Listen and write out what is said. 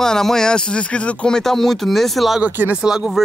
Mano, amanhã, se os inscritos comentar muito nesse lago aqui, nesse lago verde.